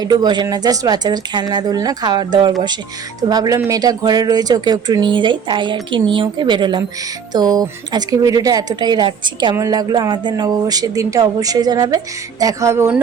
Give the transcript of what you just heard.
বসে না, জাস্ট বাচ্চাদের খেলনা দোলনা খাবার দাবার বসে। তো ভাবলাম মেয়েটা ঘরে রয়েছে, ওকে একটু নিয়ে যাই, তাই আর কি নিয়ে ওকে বেরোলাম। তো আজকে ভিডিওটা এতটাই রাখছি। কেমন লাগলো আমাদের নববর্ষের দিনটা অবশ্যই জানাবে। দেখা হবে অন্য।